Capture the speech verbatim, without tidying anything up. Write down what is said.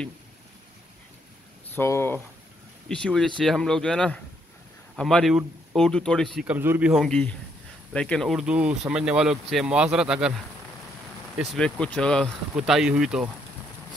सो इसी वजह से हम लोग जो है ना, हमारी उर्दू थोड़ी सी कमज़ोर भी होंगी, लेकिन उर्दू समझने वालों से माज़रत अगर इसमें कुछ कोताही हुई तो।